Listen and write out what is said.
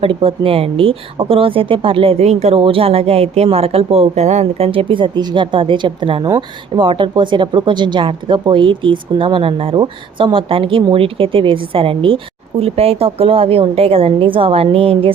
పడిపోతున్నాయండి. ఒక రోజు అయితే పర్లేదు, ఇంకా రోజు అలాగే అయితే మరకలు పోవు కదా, అందుకని చెప్పి సతీష్ గారితో అదే చెప్తున్నాను. వాటర్ పోసేటప్పుడు కొంచెం జాగ్రత్తగా పోయి తీసుకుందాం అని అన్నారు. సో మొత్తానికి మూడింటికైతే వేసేసారండి. ఉల్లిపాయ తొక్కలు అవి ఉంటాయి కదండి, సో అవన్నీ ఏం